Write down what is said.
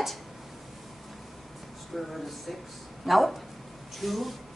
Square root of 6. Nope. 2.